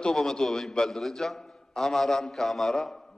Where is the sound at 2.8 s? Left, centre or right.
Centre.